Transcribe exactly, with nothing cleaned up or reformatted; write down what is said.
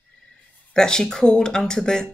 That she called unto the